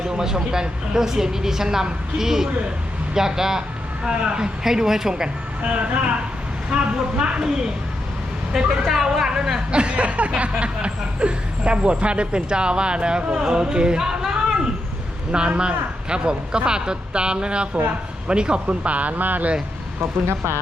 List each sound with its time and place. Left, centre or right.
0.0 s speech: centre
5.6 s speech: right
6.7 s a sound: right
8.5 s speech: centre
9.7 s a sound: right
13.4 s speech: centre
15.3 s a sound: right
18.3 s speech: right
20.0 s speech: right